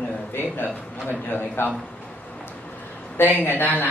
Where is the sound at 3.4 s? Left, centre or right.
Left.